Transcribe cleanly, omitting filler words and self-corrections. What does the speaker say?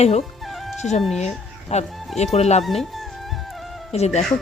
যাই হোক, সেসব নিয়ে আর এ করে লাভ নেই। এই যে দেখো।